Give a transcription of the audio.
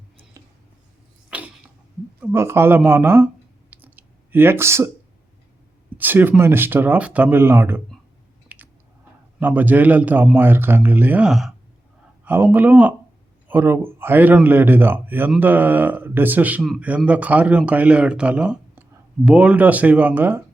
ரொம்ப காலமான ex chief minister of Tamil Nadu நம்ம ஜெயலலிதா அம்மா இருக்காங்க இல்லையா, அவங்களும் ஒரு ஐரன் லேடி தான். எந்த டெசிஷன், எந்த காரியம் கையில் எடுத்தாலும் போல்டாக செய்வாங்க.